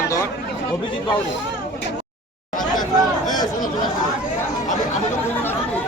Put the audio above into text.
তোমার? অভিজিৎ বাউরি।